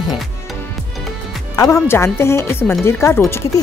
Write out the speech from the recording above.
हैं। अब हम जानते हैं इस मंदिर का रोचक इतिहास।